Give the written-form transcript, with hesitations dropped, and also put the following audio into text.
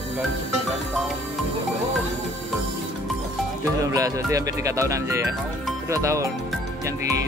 Bulan 9 tahun 2019, berarti hampir 3 tahunan aja ya. 2 tahun yang di